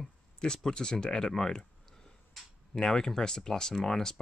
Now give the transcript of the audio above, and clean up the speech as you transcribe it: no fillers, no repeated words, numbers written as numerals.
This puts us into edit mode. Now we can press the plus and minus